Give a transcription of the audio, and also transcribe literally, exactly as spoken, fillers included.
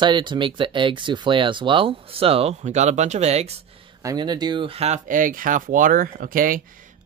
Decided to make the egg souffle as well, so we got a bunch of eggs. I'm gonna do half egg, half water, okay?